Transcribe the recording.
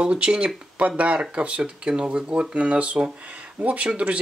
Получение подарков, все-таки Новый год на носу. В общем, друзья,